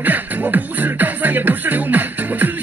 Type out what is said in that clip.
亮，我不是高三，也不是流氓，我只。